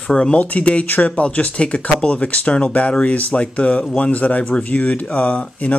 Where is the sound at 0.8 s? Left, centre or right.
Left.